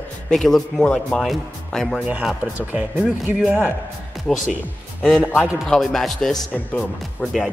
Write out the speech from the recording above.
Make it look more like mine. I am wearing a hat, but it's okay. Maybe we could give you a hat. We'll see. And then I could probably match this, and boom, we'd be